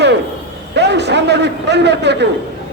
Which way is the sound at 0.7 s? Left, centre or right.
Right.